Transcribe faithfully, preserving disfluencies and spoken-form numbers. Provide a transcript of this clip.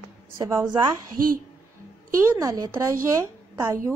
Você vai usar he. E na letra G, tá.